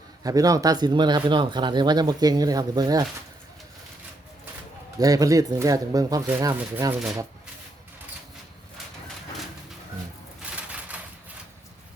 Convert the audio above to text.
ให้พี่น้องตัดสินเมื่อนะครับพี่น้องขนาดนี้ว่ายังบ่เก่งอยู่นะครับเดี๋ยวเบิ่งนะ เดี๋ยวให้เพิ่นรีดนี่แล้วจึงเบิ่งความสวยงามมันสวยงามตรงไหนครับ